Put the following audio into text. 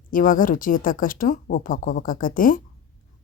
ಇವಾಗ ರುಚಿಗೆ ತಕ್ಕಷ್ಟು ಉಪ್ಪು ಹಾಕ್ಕೋಬೇಕಾಕತಿ.